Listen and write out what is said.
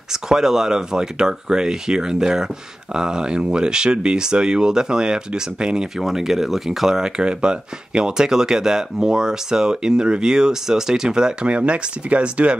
It's quite a lot of like dark gray here and there in what it should be, so you will definitely have to do some painting if you want to get it looking color accurate. But again, we'll take a look at that more so in the review, so stay tuned for that coming up next. If you guys do have